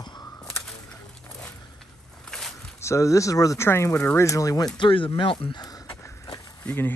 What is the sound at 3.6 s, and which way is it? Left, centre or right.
Speech, left.